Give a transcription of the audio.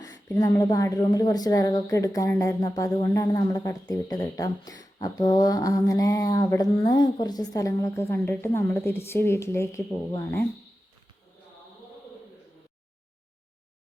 പിന്നെ നമ്മൾ പാടി റൂമിൽ കുറച്ച് വിറകൊക്കെ എടുക്കാനുണ്ടായിരുന്നു. അപ്പോൾ അതുകൊണ്ടാണ് നമ്മൾ കടത്തി വിട്ടത് കേട്ടോ. അപ്പോൾ അങ്ങനെ അവിടെ നിന്ന് കുറച്ച് സ്ഥലങ്ങളൊക്കെ കണ്ടിട്ട് നമ്മൾ തിരിച്ച് വീട്ടിലേക്ക് പോവുകയാണ്.